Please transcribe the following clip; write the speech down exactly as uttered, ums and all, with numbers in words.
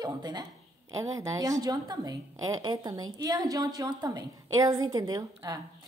Ontem, né? É verdade. E antes de ontem também. É, é também. E antes de ontem, ontem também. Elas entendeu? Ah.